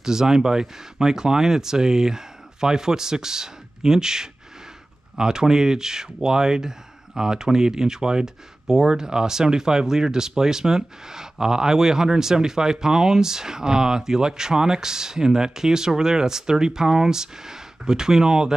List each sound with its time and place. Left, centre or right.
0.0 s speech: centre